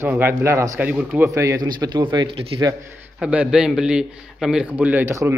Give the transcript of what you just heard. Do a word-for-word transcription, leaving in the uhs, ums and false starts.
قاعد بلا راس، قاعد يقول لك الوفيات ونسبه الوفيات ارتفاع، باين باللي راهم يركبوا يدخلوا.